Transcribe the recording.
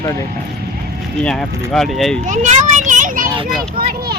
દેખાય અહીંયા આપણી વાડી આવી.